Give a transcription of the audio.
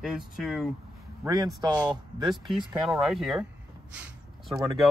Is to reinstall this piece panel right here. So we're gonna go